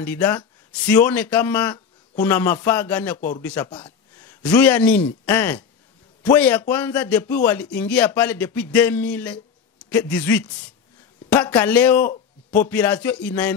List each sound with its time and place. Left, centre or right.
0.0 s a man's voice: centre